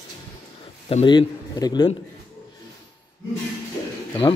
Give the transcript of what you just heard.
تمرين رجلين، تمام.